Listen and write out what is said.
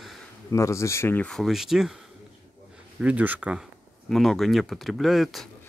На разрешении Full HD. Видюшка много не потребляет.